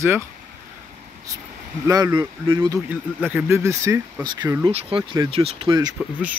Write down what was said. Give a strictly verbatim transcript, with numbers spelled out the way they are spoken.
Là, le, le niveau d'eau, il, il a quand même bien baissé parce que l'eau, je crois qu'il a dû se retrouver. Je, je